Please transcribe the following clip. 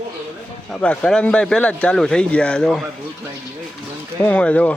આપણા કરણભાઈ પહેલા જ ચાલુ થઈ ગયા. જો, શું હોય જો.